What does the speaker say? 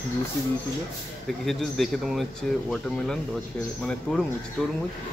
জুসই দিয়েছিল। এটা কিসের জুস দেখে তো মনে হচ্ছে ওয়াটারমেলন, তবে খেয়ে মানে তরমুজ।